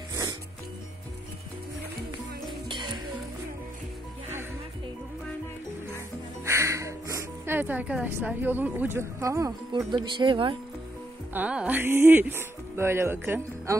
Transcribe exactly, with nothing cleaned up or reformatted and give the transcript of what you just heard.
Evet arkadaşlar, yolun ucu. Aa, burada bir şey var. Aa, böyle bakın. Ama